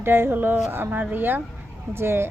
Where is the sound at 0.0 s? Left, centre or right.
Right.